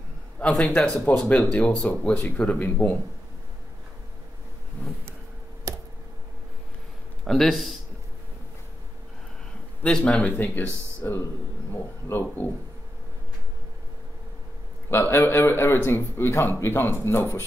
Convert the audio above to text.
I think that's a possibility also where she could have been born. And this man we think is a little more local. Well, everything we can't know for